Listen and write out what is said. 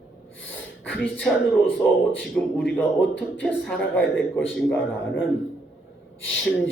크리스찬으로서 지금 우리가 어떻게 살아가야 될 것인가라는.